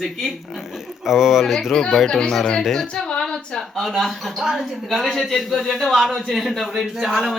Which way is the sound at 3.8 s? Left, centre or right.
Centre.